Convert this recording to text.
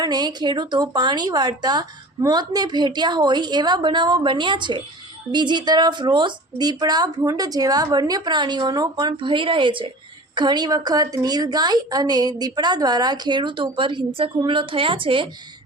કારણે ખેડૂતો પાણી વાળતા મોતને ભેટ્યા હોય એવા બનાવો બન્યા છે. બીજી તરફ રોઝ, દીપડા, ભૂંડ જેવા વન્ય પ્રાણીઓનો પણ ભય રહે છે. ઘણી વખત નીલગાય અને દીપડા દ્વારા ખેડૂતો પર હિંસક હુમલો થયા છે.